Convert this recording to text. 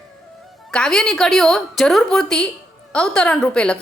કાવ્યની કડીઓ જરૂર પૂરતી અવતરણ રૂપે લખી.